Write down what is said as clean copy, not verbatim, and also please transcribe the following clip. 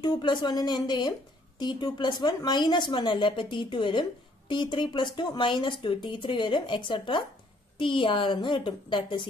2 plus 1-ന് എന്ത് ചെയ്യും? T2 plus 1 minus 1 അല്ലേ? അപ്പൊ T2 വരും. T3 plus 2 minus 2, T3 വരും, എക്സെട്ര TR എന്ന് കിട്ടും. That is